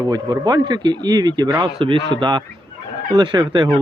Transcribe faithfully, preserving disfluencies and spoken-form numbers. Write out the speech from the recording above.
Живуть бурбончики, і відібрав собі сюди, лишив тих.